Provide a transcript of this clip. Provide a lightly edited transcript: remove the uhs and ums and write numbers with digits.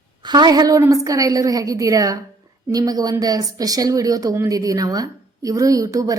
Hi, hello, ನಮಸ್ಕಾರ. ಎಲ್ಲರೂ ಹೇಗಿದ್ದೀರಾ? ನಿಮಗೆ ಒಂದು ಸ್ಪೆಷಲ್ ವಿಡಿಯೋ ತೊಗೊಂಬಂದಿದ್ದೀವಿ ನಾವು. ಇವರು ಯೂಟ್ಯೂಬರ್.